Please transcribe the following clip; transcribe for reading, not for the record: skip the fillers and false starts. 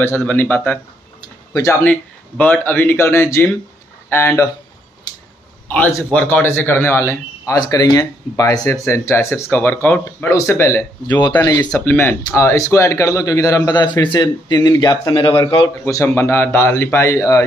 अच्छा से बन नहीं पाता है, कोई चाप नहीं। बट अभी निकल रहे हैं जिम एंड आज वर्कआउट ऐसे करने वाले हैं। आज करेंगे biceps and triceps का वर्कआउट। बट उससे पहले जो होता है ना ये सप्लीमेंट, इसको ऐड कर लो, क्योंकि इधर हम पता है फिर से 3 दिन गैप था मेरा वर्कआउट, कुछ हम बना डाल नहीं पाए।